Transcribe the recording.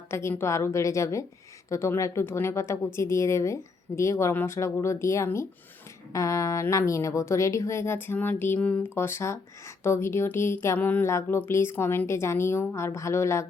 কিন্তু আরও বেড়ে যাবে। তো তোমরা একটু ধনে পাতা কুচি দিয়ে দেবে, দিয়ে গরম মশলা গুঁড়ো দিয়ে আমি নামিয়ে নেব। তো রেডি হয়ে গেছে আমার ডিম কষা। তো ভিডিওটি কেমন লাগলো প্লিজ কমেন্টে জানিও, আর ভালো লাগলে।